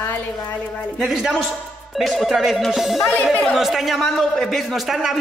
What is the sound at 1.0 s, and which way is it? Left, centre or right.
A man's voice, centre.